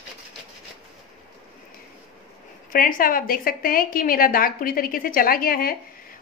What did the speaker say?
Friends, अब आप देख सकते हैं कि मेरा दाग पूरी तरीके से चला गया है।